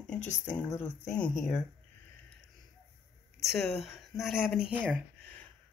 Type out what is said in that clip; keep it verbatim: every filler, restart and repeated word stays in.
Interesting little thing here to not have any hair.